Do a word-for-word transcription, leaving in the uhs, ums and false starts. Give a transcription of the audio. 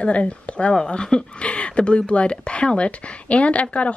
The Blue Blood palette, and I've got a